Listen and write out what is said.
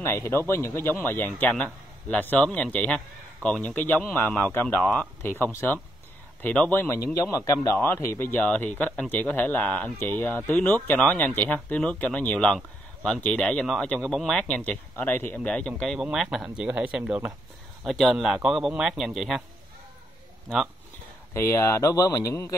Này thì đối với những cái giống mà vàng chanh á là sớm nha anh chị ha. Còn những cái giống mà màu cam đỏ thì không sớm. Thì đối với mà những giống mà cam đỏ thì bây giờ thì anh chị có thể là anh chị tưới nước cho nó nha anh chị ha, tưới nước cho nó nhiều lần và anh chị để cho nó ở trong cái bóng mát nha anh chị. Ở đây thì em để trong cái bóng mát nè, anh chị có thể xem được nè. Ở trên là có cái bóng mát nha anh chị ha. Đó. Thì đối với mà những cái